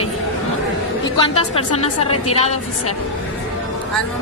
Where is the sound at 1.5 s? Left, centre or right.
Centre.